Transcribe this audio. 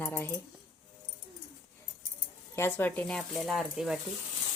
आहे. याच वाटीने आपल्याला अर्धी वाटी.